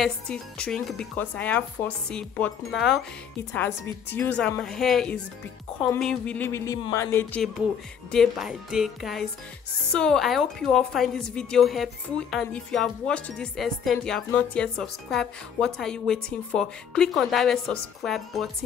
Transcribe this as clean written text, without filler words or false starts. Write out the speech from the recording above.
Still shrink because I have 4C, but now it has reduced and my hair is becoming really, really manageable day by day, guys. So I hope you all find this video helpful, and if you have watched to this extent, you have not yet subscribed, what are you waiting for? Click on that red subscribe button.